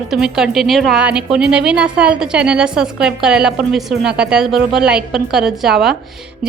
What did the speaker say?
तुम्ही कंटिन्यू राहा आणि कोणी नवीन असाल तर चॅनलला सबस्क्राईब करायला पण विसरू नका, त्याचबरोबर लाईक पण करत जावा.